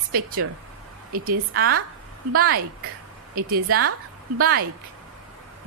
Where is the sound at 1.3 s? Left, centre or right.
Right.